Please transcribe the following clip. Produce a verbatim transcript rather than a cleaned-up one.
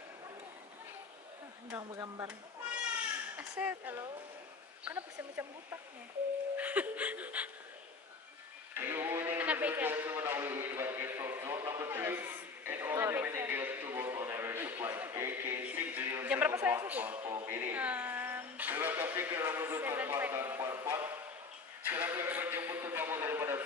Dong bergambar. Aset. Hello. Kenapa saya macam butaknya? Kenapa ya? Jam berapa saya sih? Um, Terima kasih kerana menonton. Sekarang kami menjemput tetamu daripada.